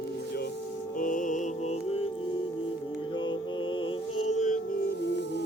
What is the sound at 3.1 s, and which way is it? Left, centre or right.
Music, left.